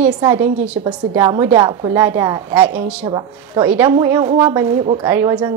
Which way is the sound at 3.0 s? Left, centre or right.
Centre.